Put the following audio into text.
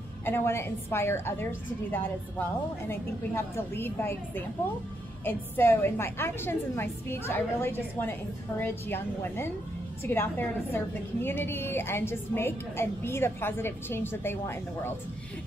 And I want to inspire others to do that as well. And I think we have to lead by example. And so in my actions and my speech, I really just want to encourage young women to get out there to serve the community and just make and be the positive change that they want in the world.